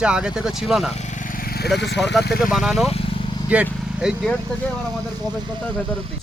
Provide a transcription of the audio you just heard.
আগে থেকে ছিল না, এটা হচ্ছে সরকার থেকে বানানো গেট। এই গেট থেকে এবার আমাদের প্রবেশ করতে হবে ভেতরের দিকে।